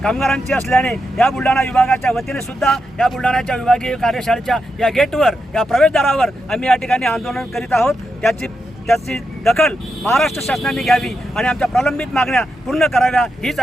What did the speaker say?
कामगारांची असल्याने या बुलढाणा विभागाच्या वतीने सुद्धा या बुलढाण्याच्या विभागीय कार्यशाळेच्या या गेटवर, या प्रवेशद्वारावर आम्ही या ठिकाणी आंदोलन करीत आहोत. त्याची दखल महाराष्ट्र शासनाने घ्यावी आणि आमच्या प्रलंबित मागण्या पूर्ण कराव्या हीच.